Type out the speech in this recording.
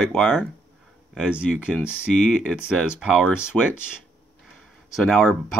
Wire. As you can see, it says power switch. So now our